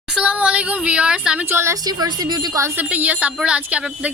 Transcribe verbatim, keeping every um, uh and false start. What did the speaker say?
আসসালামু আলাইকুম ভিউয়ার্স, আমি চলে আসছি ফার্স্ট বিউটি কনসেপ্টে। ইয়েস আপুরা, আজকে আপনাদের।